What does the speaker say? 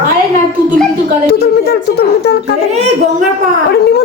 আরে না, তুতুল মিতুল কাদের। তুতুল মিতল, তুতুল মিতল কাদের। গঙ্গার পাড়। ওটা।